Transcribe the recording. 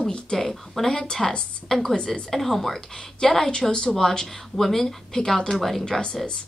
Weekday when I had tests and quizzes and homework, yet I chose to watch women pick out their wedding dresses.